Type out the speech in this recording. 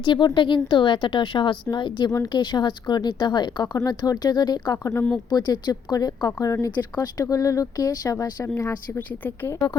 জীবনটা কিন্তু এতটাও সহজ নয়, জীবনকে সহজ করে নিতে হয়। কখনো ধৈর্য ধরে, কখনো মুখ বুজে চুপ করে, কখনো নিজের কষ্টগুলো লুকিয়ে সবার সামনে হাসি খুশি থেকে, কখনো।